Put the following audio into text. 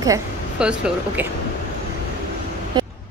First floor, okay.